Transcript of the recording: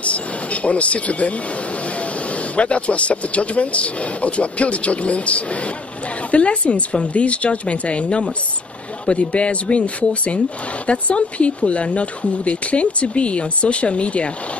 I want to sit with them, whether to accept the judgment or to appeal the judgment. The lessons from these judgments are enormous, but it bears reinforcing that some people are not who they claim to be on social media.